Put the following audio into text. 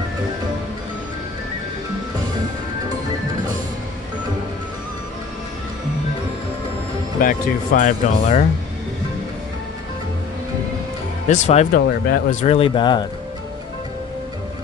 Back to $5. This $5 bet was really bad.